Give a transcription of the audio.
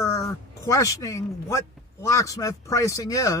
Questioning what locksmith pricing is.